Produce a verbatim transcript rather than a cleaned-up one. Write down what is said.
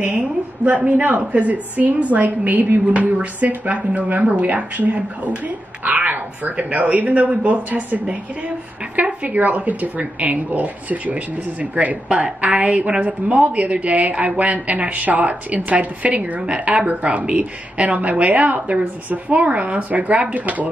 Thing, let me know, because it seems like maybe when we were sick back in November, we actually had COVID. I don't freaking know, even though we both tested negative. I've got to figure out like a different angle situation. This isn't great, but I, when I was at the mall the other day, I went and I shot inside the fitting room at Abercrombie, and on my way out there was a Sephora, so I grabbed a couple of